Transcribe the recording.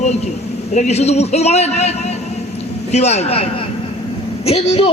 বলছি, এটা কি শুধু মুসলমানের? কি ভাই, হিন্দু?